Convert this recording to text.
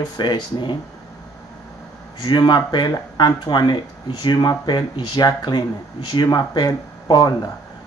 First name. Je m'appelle Antoinette. Je m'appelle Jacqueline. Je m'appelle Paul.